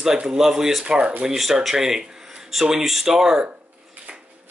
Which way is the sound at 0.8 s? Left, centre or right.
Right.